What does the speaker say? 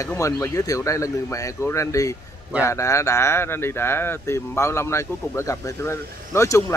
Của mình và giới thiệu đây là người mẹ của Randy và Randy đã tìm bao năm nay cuối cùng đã gặp này. Nói chung là.